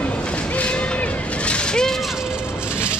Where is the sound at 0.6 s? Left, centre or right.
Left.